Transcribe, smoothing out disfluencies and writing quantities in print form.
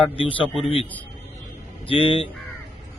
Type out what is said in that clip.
8 दिवसापूर्वीच जे